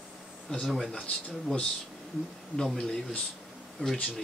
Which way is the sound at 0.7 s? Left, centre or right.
Centre.